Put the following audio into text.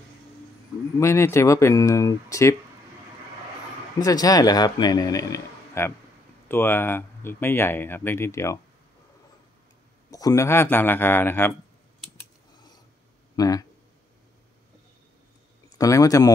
ไม่แน่ใจว่าเป็นชิป น่าจะใช่แหละครับเนี่ยครับ ตัวไม่ใหญ่ครับเล็กนิดเดียว คุณภาพตามราคานะครับ นะ ตอนแรกว่าจะม